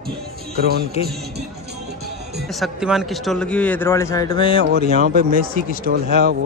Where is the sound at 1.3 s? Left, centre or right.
Right.